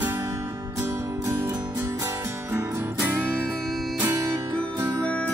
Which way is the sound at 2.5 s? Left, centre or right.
Right.